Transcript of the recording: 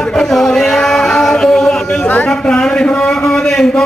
ప్రచోదయాత్. ప్రాణవిహనో.